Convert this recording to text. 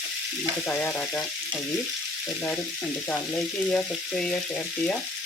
നമുക്ക് തയ്യാറാക്കാൻ കഴിയും. എല്ലാവരും എന്റെ ചാനൽ ലൈക്ക് ചെയ്യുക, സബ്സ്ക്രൈബ് ചെയ്യുക, ഷെയർ ചെയ്യുക.